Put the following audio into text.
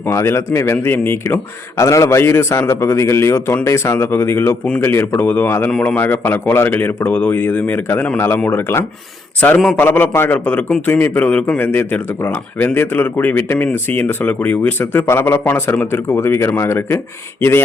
அது எல்லாத்தையுமே வெந்தயம் நீக்கிடும். அதனால் வயிறு சார்ந்த பகுதிகளிலேயோ தொண்டை சார்ந்த பகுதிகளிலோ புண்கள் ஏற்படுவதோ அதன் மூலமாக பல கோளாறுகள் ஏற்படுவதோ இது எதுவுமே இருக்காது. நம்ம நலமோடு இருக்கலாம். சருமம் பளபளப்பாக இருப்பதற்கும் தூய்மை பெறுவதற்கும் வெந்தயத்தை எடுத்துக்கொள்ளலாம். வெந்தயத்தில் இருக்கக்கூடிய விட்டமின் சி என்று சொல்லக்கூடிய உயிர் சத்து பளபளப்பான சருமத்திற்கு உதவிகரமாக இருக்குது. இதை